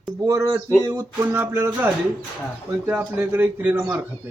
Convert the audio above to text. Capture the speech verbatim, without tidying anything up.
बोरचे उत्पन्न आपल्याला झाले, पण ते आपल्याकडे विक्रीला मार खाते.